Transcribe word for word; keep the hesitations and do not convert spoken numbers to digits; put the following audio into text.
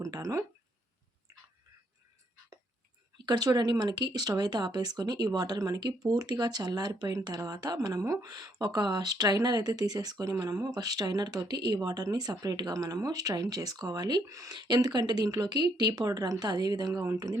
ఉంటాను. ఇక్కడ చూడండి, మనకి స్టవ్ అయితే ఆపేసుకొని ఈ వాటర్ మనకి పూర్తిగా చల్లారిపోయిన తర్వాత మనము ఒక స్ట్రైనర్ అయితే తీసేసుకొని మనము ఒక స్ట్రైనర్ తోటి ఈ వాటర్ని సపరేట్గా మనము స్ట్రైన్ చేసుకోవాలి. ఎందుకంటే దీంట్లోకి టీ పౌడర్ అంతా అదే విధంగా ఉంటుంది.